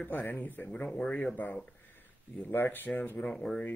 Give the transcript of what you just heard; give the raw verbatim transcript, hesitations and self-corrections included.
About anything. We don't worry about the elections. We don't worry.